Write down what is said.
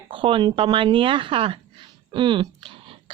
คนประมาณนี้ค่ะ